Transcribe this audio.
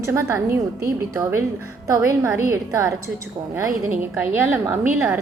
கொஞ்சமாக தண்ணி ஊற்றி இப்படி துவையல் மாதிரி எடுத்து அரைச்சி வச்சுக்கோங்க. இது நீங்கள் கையால் அம்மியில்.